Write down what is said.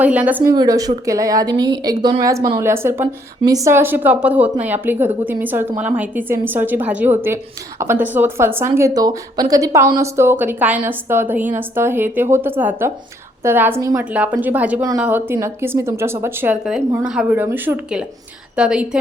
पहिल्यांदाच मी video shoot केला आहे. आधी मी एक दोन वेळाच बनवले असेल, पण मिसळ अशी प्रॉपर होत नाही. आपली घरगुती मिसळ तुम्हाला माहितीच आहे, मिसळची भाजी होते, आपण त्याच्यासोबत फरसाण घेतो, पण कधी पाव नसतो, कधी काय नसतं, दही नसतं, हे ते होतच राहतं. तर आज मी म्हटलं आपण जी भाजी बनवणार आहोत ती नक्कीच मी तुमच्यासोबत शेअर करेल, म्हणून हा व्हिडिओ मी शूट केला. तर इथे.